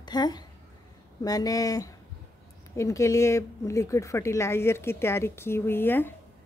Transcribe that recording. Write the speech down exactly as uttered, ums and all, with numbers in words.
है। मैंने इनके लिए लिक्विड फर्टिलाइज़र की तैयारी की हुई है।